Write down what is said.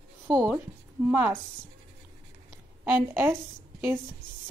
4 mass and S is.